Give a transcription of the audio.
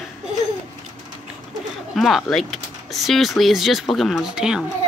Ma, like, seriously, it's just Pokemon. Damn.